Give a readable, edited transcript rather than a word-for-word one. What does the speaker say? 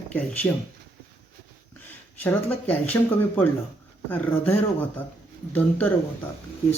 Calcium. शरीरातलं calcium कमी पडलं का हृदयरोग होतात, दंतरोग होतात, केस.